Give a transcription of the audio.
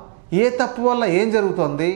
ఏ తప్పు వల్ల ఏం జరుగుతుంది?